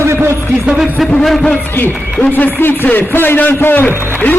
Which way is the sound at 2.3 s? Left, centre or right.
Left.